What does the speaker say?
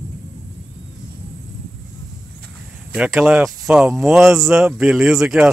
É aquela famosa beleza que é a